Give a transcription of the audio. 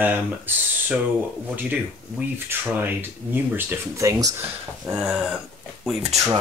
So what do you do? We've tried numerous different things. We've tried.